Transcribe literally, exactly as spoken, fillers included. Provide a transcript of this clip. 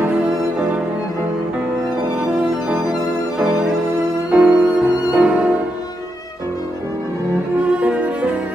(no speech)